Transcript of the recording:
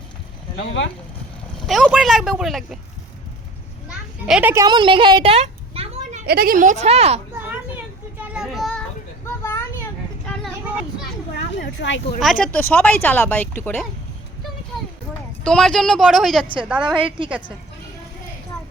এ উপরে লাগবে, উপরে লাগবে। এটা কেমন মেঘা? এটা এটা কি মোছা? আচ্ছা, তো সবাই চালাবা একটু করে। তোমার জন্য বড় হয়ে যাচ্ছে, দাদা ভাইয়ের ঠিক আছে।